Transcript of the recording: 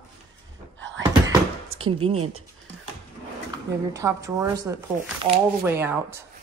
I like that. It's convenient. You have your top drawers that pull all the way out.